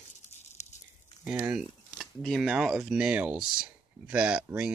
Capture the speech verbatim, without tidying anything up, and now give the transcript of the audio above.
And the amount of nails that ring.